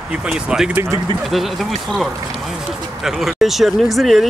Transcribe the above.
И понесла. Дык-дык-дык-дык. Это будет фурор, понимаешь? Вечерних зрелищ.